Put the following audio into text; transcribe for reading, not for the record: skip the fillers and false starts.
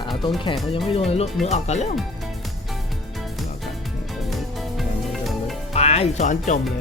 ตรงแขนเขายังไม่โดนเลยลูกมือออกกันเร็ว มือออกกันตรงนี้ยังไม่โดนเลยไปช้อนจมเลย